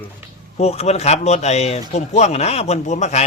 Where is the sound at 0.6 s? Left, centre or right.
Left.